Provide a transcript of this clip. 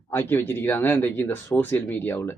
ஆக்கி வச்சிருக்கிறாங்க இன்றைக்கு இந்த சோசியல் மீடியாவில்.